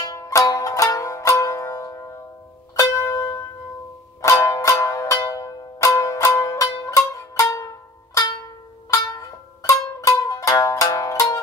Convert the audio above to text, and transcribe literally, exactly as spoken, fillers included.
(no speech)